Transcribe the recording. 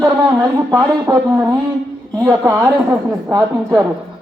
ధర్మం నలిగి పాడైపోతుందని ఈ యొక్క ఆర్ఎస్ఎస్ ని స్థాపించారు.